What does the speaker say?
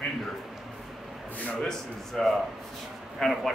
Fender. You know, this is kind of like